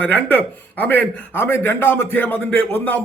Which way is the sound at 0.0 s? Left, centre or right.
Left.